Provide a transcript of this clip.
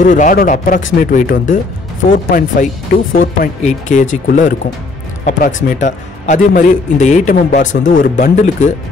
ஒரு ராடோட approximate wait வந்து 4.5 to 4.8 kgக்குள்ளே இருக்கும் அப்ராக்சிமேட்டாக. அதே மாதிரி இந்த 8 mm பார்ஸ் வந்து ஒரு பண்டிலுக்கு